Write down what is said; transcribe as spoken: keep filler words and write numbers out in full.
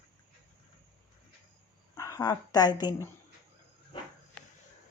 ಹಾಕ್ತಾಯಿದ್ದೀನಿ.